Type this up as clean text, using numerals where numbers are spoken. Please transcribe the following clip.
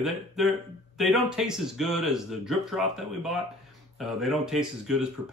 They don't taste as good as the DripDrop that we bought. They don't taste as good as